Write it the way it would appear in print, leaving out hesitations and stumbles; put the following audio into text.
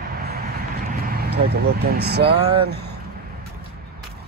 Take a look inside.